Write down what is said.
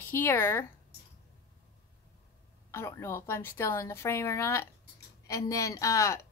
Here, I don't know if I'm still in the frame or not. And then